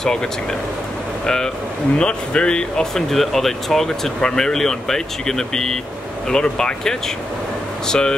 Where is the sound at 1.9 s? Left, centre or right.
Centre.